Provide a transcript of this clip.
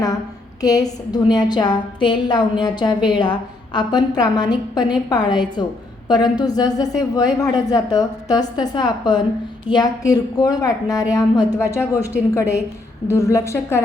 केस धुण्याच्या, तेल लावण्याच्या वेळा आपण प्रामाणिकपणे पाळायचो. परंतु जसजसे वय वाढत जातं तसतसं आपण या किरकोळ वाटणाऱ्या महत्त्वाच्या गोष्टींकडे दुर्लक्ष.